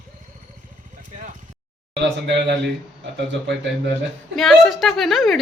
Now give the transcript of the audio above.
चला, संध्याकाळ झाली, आता झोपायचा टाइम झाला. मी असंच टाकू ना व्हिडिओ.